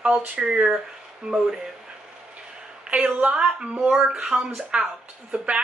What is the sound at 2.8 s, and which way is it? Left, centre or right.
A woman's voice, right.